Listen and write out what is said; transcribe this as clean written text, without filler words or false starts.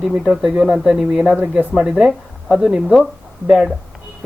Centimetre ತೆಗೆಯೋಣ ಅಂತ ನೀವು ಏನಾದರೂ ಗೆಸ್ ಮಾಡಿದರೆ ಅದು ನಿಮ್ಮದು ಬ್ಯಾಡ್.